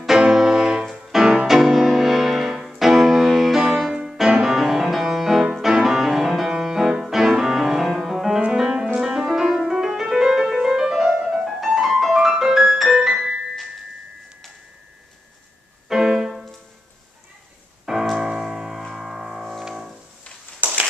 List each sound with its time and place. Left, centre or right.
0.2 s music: centre
15.9 s music: centre
18.1 s music: centre
20.6 s a sound: right